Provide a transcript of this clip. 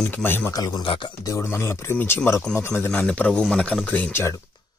మహిమ కలుగును గాక. దేవుడు మనల్ని ప్రేమించి మరొక నూతన దినాన్ని ప్రభు మనకు అనుగ్రహించాడు.